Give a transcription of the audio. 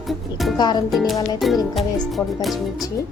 ఎక్కువ కారం తినే వాళ్ళైతే మీరు ఇంకా వేసుకోండి పచ్చిమిర్చి.